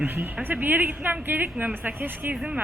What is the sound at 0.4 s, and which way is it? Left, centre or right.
Speech, right.